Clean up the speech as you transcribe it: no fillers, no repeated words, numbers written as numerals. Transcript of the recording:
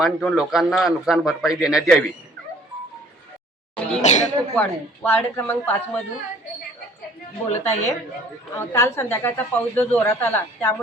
घेऊन लोकांना नुकसान भरपाई देण्यात यावी. कुपवाड, वार्ड क्रमांक 5मधून बोलत आहे. काल संध्याकाळचा पाऊस जो जोरात आला त्यामुळे.